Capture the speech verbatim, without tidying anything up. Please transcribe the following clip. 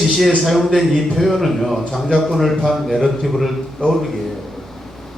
지시에 사용된 이 표현은요, 장자권을 판 내러티브를 떠올리게 해요.